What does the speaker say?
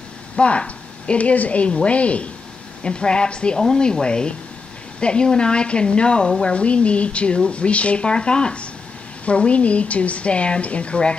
But it is a way, and perhaps the only way, that you and I can know where we need to reshape our thoughts, where we need to stand in correction.